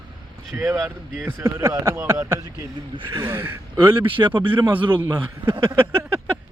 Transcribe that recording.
Şeye verdim, DSLR'ı verdim abi, arkadaşı kendim düştüm abi. Öyle bir şey yapabilirim, hazır olun abi.